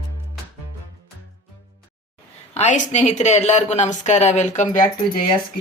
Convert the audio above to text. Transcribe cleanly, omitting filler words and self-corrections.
Hi ಸ್ನೇಹಿತರೆ, ಎಲ್ಲರಿಗೂ ನಮಸ್ಕಾರ. Welcome back to Jaya's.